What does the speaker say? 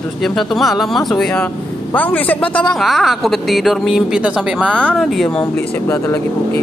Terus jam 1 malam masuk WA, "Bang, beli save data, Bang." Ah, aku udah tidur mimpi tak sampai mana dia mau beli save data lagi.